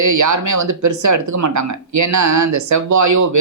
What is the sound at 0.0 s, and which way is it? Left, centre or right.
Speech, right.